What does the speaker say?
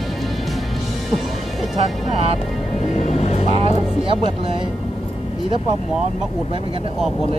กระชังขาด ปลาเสียเบิดเลย ดีนะปลาหมอมาอุดไว้ไม่งั้นได้ออกหมดเลย